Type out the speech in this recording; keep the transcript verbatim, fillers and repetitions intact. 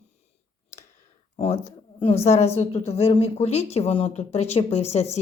От. Ну, зараз отут в вермікуліті воно тут причепився.